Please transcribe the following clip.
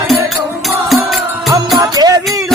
అమ్మ దేవి.